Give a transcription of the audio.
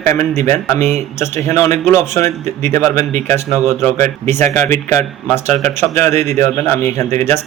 Payment দিবেন। আমি just এখানে অনেকগুলো অপশনে দিতে পারবেন, বিকাশ, নগদ, Rocket, Visa card, debit card, master card, সব জায়গা দিয়ে দিতে পারবেন। আমি এখান থেকে জাস্ট